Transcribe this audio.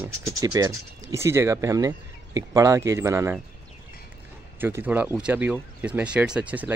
50 pair. इसी जगह पे हमने एक बड़ा केज बनाना है जो कि थोड़ा ऊंचा भी हो, जिसमें शेड्स अच्छे से।